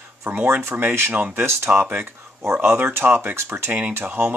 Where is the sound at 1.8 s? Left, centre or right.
Right.